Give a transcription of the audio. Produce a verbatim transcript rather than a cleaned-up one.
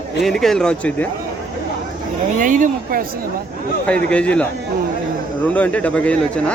ఎన్ని కేజీలు రావచ్చు ఇది? ఇరవై ఐదు ముప్పై వస్తుంది. ముప్పై ఐదు కేజీలు. రెండు అంటే డెబ్బై కేజీలు వచ్చానా?